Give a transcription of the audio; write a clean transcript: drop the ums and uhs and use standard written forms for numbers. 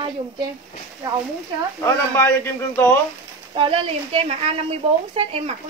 Dùng cho em. Rồi muốn chết luôn. Ở 53 cho Kim Cương Tố. Rồi lên liền cho em mà A54 set em mặc.